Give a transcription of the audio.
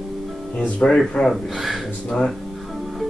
He is very proud of you. It's not.